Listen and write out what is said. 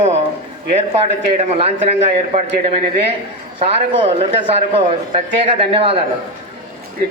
ఏర్పాటు చేయడం, లాంఛనంగా ఏర్పాటు చేయడం అనేది సారుకు, లోకేష్ సారుకు ప్రత్యేక ధన్యవాదాలు.